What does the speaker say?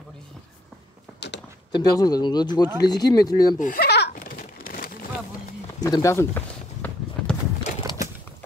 T'aimes personne, de toute façon. Tu vois toutes les équipes, mais tu les aimes pas. J'aime pas la Bolivie. Mais t'aimes personne.